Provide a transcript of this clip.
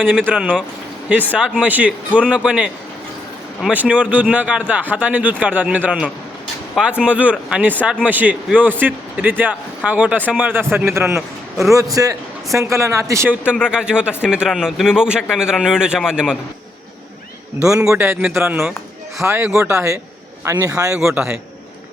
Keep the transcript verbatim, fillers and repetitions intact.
म्हणजे मित्रांनो, ही साठ म्हशी पूर्णपणे मशनीवर दूध न काढता हाताने दूध काढतात मित्रांनो. पाच मजूर आणि साठ म्हशी व्यवस्थितरित्या हा गोठा सांभाळत असतात मित्रांनो. रोजचे संकलन अतिशय उत्तम प्रकारचे होत असते मित्रांनो. तुम्ही बघू शकता मित्रांनो व्हिडिओच्या माध्यमातून. दोन गोटे आहेत मित्रांनो. हा एक गोटा आहे आणि हा एक गोटा आहे.